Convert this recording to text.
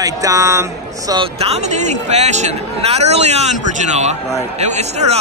Right, Dom. So dominating fashion, not early on for Genoa. Right. It started